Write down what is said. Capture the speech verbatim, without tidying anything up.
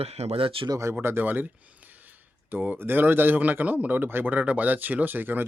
বাজার ছিল ভাইফোঁটা দেওয়ালির। তো দেওয়ালির যাই হোক না কেন, মোটামুটি ভাইফোঁটার একটা বাজার ছিল, সেইখানে।